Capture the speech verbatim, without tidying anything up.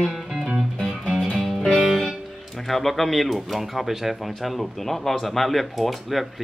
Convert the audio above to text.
นะครับแล้วก็มี loop ลองเข้าไปใช้ฟังก์ชัน loop ดูเนาะเราสามารถเลือก post เลือก